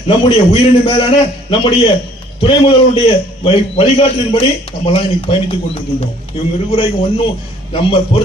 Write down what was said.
நம்முடைய உயிரினு மேலான நம்முடைய துணை முதல்வருடைய வழிகாட்டின்படி நம்மளாம் இன்னைக்கு பயணித்துக் கொண்டிருக்கின்றோம். இவங்க இருக்கிற ஒன்றும் நம்ம.